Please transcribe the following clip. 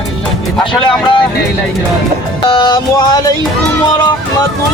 আসলে আমরা আসসালামু আলাইকুম ওয়া রাহমাতুল্লাহ।